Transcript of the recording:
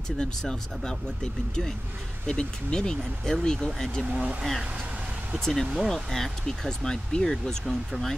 To themselves about what they've been doing. They've been committing an illegal and immoral act. It's an immoral act because my beard was grown for my